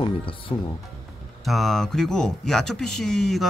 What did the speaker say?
숭어입니다. 숭어. 자, 그리고 이 아처피쉬가